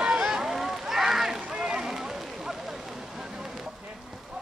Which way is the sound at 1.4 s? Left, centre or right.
Right.